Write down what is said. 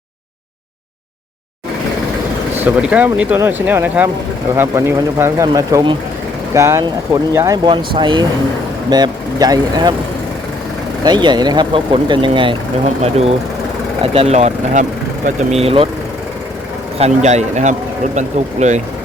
สวัสดีครับวันนี้ตัวน้อย Channel นะครับ วันนี้ผมจะพาทุกท่านมาชม การขนย้ายบอนไซ แบบใหญ่นะครับ ไซส์ใหญ่นะครับเขาขนกันยังไงนะครับ มาดู อาจารย์หลอดนะครับ ก็จะมีรถ คันใหญ่นะครับ รถบรรทุกเลย